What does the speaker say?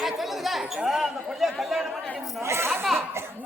சொல்லுங்க சார். அந்த புள்ளைய கல்யாணம் பண்ணிக்கணும்னா. ஆமா.